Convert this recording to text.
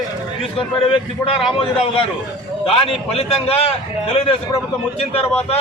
తీసుకొని పోయిన వ్యక్తి కూడా రామోజీరావు గారు. దాని ఫలితంగా తెలుగుదేశం ప్రభుత్వం వచ్చిన తర్వాత.